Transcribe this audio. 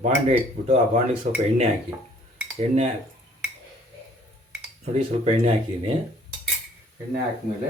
ಬಾಂಡೆ ಇಟ್ಬಿಟ್ಟು ಆ ಬಾಂಡೆಗೆ ಸ್ವಲ್ಪ ಎಣ್ಣೆ ಹಾಕಿ. ಎಣ್ಣೆ ನೋಡಿ, ಸ್ವಲ್ಪ ಎಣ್ಣೆ ಹಾಕಿದ್ದೀನಿ. ಎಣ್ಣೆ ಹಾಕಿದ್ಮೇಲೆ.